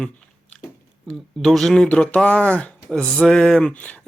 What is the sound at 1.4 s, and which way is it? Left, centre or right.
Speech, centre.